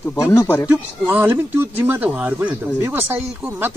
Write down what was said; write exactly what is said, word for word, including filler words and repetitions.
भन्नु पर्यो। त्यो उहाँहरूले पनि त्यो जिम्मा त उहाँहरू पनि हो त। व्यवसायीको मात्रै।